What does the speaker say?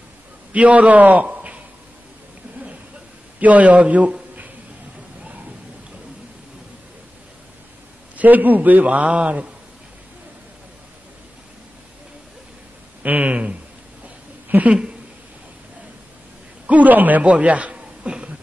ပြောတော့ပြောရောပြုဆေးကုပေးပါတဲ့။ကုတော့မယ်ပေါ့ဗျာ။